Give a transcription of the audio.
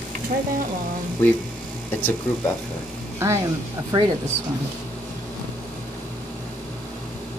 Try that one. It's a group effort. I am afraid of this one.